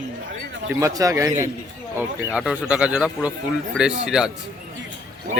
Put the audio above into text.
ডিম বাচ্চা গ্যারান্টি। ওকে, 1800 টাকা জোড়া, পুরো ফুল ফ্রেশ সিরাজ।